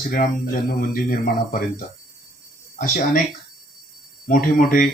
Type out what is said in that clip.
श्रीराम जन्ममंदिर निर्माणापर्यंत असे अनेक मोठे मोठे.